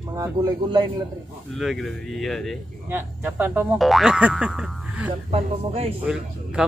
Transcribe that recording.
Mga gulay-gulay nila diri. Lo, grabe iya de. Nya, Japan pa mo. Japan pa mo, guys. Welcome.